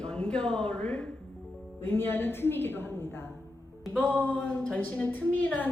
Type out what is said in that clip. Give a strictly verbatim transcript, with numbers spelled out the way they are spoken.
연결을 의미하는 틈이기도 합니다. 이번 전시는 틈이라는